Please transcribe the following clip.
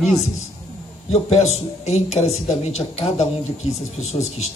Camisas. E eu peço encarecidamente a cada um de aqui, essas pessoas que estão.